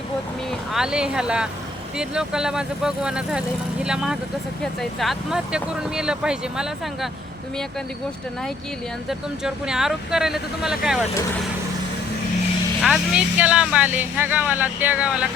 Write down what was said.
होत मी आले ह्याला, ते लोकांना माझं बघवाना झालंय, मग हिला मागं कसं खेचायचं? आत्महत्या करून मेलं पाहिजे. मला सांगा, तुम्ही एखादी गोष्ट नाही केली आणि जर तुमच्यावर कोणी आरोप करायला तर तुम्हाला काय वाटत? आज मी इतक्या लांब आले, ह्या गावाला त्या गावाला.